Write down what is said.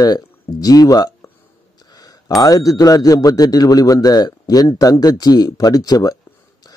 ஜீவா. 1988இல் வெளிவந்த என் தங்கச்சி படிச்சவ.